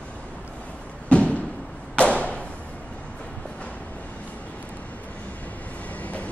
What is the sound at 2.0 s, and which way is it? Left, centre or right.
Thump, left.